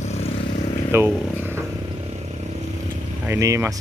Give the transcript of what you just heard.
Tuh. Nah, ini masih.